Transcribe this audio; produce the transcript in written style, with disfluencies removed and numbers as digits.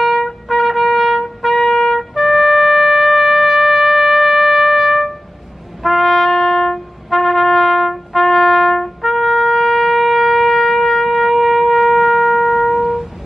(no speech)